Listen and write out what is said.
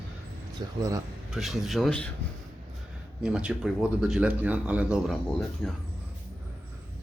Chcę cholera prysznic wziąć. Nie ma ciepłej wody, będzie letnia, ale dobra, bo letnia.